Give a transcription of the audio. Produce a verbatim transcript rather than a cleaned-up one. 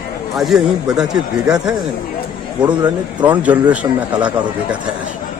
આજે અહીં બધા જે ભેગા થયા છે ને, વડોદરાની ત્રણ જનરેશનના કલાકારો ભેગા થયા છે.